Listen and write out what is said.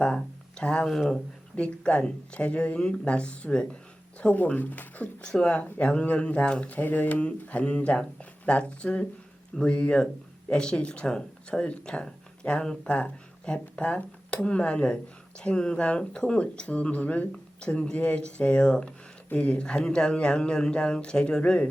장어, 밑간, 재료인 맛술, 소금, 후추와 양념장, 재료인 간장, 맛술, 물엿, 매실청, 설탕, 양파, 대파, 통마늘, 생강, 통후추, 물을 준비해 주세요. 1. 간장 양념장 재료를.